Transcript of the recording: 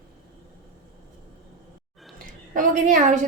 നമുക്കിനി ആവശ്യത്തിന്.